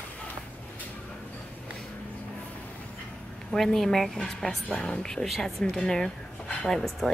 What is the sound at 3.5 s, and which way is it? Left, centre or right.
A woman's voice, centre.